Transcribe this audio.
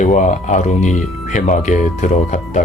와 아론이 회막에 들어갔다.